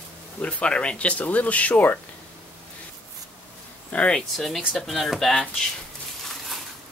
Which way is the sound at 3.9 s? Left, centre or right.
Left.